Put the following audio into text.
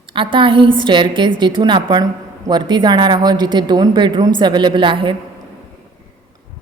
आता आहे ही स्टेअरकेस, जिथून आपण वरती जाणार आहोत, जिथे दोन बेडरूम्स अवेलेबल आहेत.